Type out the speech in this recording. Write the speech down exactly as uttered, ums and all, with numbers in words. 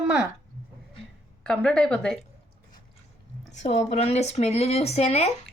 అమ్మా, కంప్లీట్ అయిపోద్ది. సూపర్ ఉంది, స్మెల్ చూస్తేనే.